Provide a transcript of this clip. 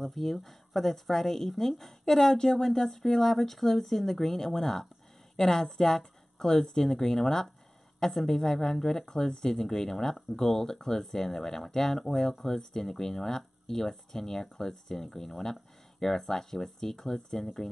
Of you for this Friday evening. Your Dow Jones Industrial Average closed in the green and went up. Your NASDAQ closed in the green and went up. S&P 500 closed in the green and went up. Gold closed in the red and went down. Oil closed in the green and went up. U.S. 10-year closed in the green and went up. Euro slash USD closed in the green.